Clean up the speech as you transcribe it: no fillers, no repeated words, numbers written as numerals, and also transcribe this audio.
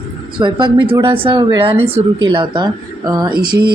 स्वयंपाक मी थोडासा वेळाने सुरू केला होता. इशी.